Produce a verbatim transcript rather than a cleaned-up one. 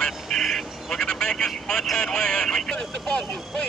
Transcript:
We're going to make as much headway as we can. It's above you, please.